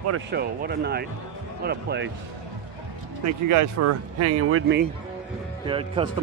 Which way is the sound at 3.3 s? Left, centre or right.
Right.